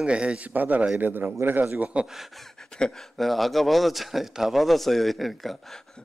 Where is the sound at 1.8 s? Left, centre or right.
Centre.